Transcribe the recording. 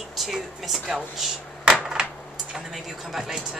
To Miss Gulch, and then maybe you'll come back later.